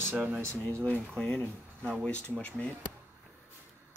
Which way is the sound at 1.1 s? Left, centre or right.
Centre.